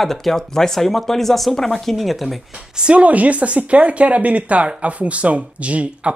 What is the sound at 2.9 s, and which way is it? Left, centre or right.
Speech, right.